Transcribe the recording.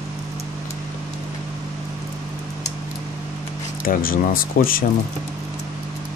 Также на скотче оно.